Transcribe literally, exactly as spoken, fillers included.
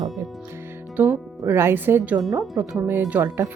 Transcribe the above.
হবে। তো রাইসের জন্য প্রথমে জলটা।